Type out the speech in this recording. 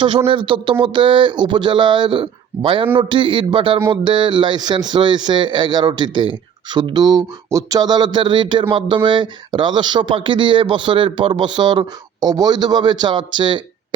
প্রশাসনের তথ্যমতে উপজেলার 52টি ইটভাটার মধ্যে লাইসেন্স রয়েছে 11টিতে। শুধু উচ্চ আদালতের রিটের মাধ্যমে রাজস্ব ফাঁকি দিয়ে বছরের পর বছর অবৈধভাবে চালাচ্ছে।